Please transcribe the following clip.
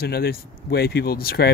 Another way people describe